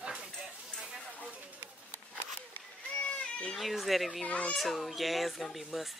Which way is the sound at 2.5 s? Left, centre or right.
Left.